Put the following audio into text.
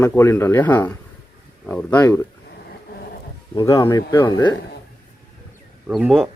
கோழின்றோம் இல்லையா, அவர் தான் இவர். முக அமைப்பே வந்து ரொம்ப.